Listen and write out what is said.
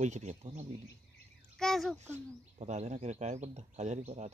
वही खेती तो ना वीडियो। कैसे? बता देना कि काय बद्दा खजरी पर।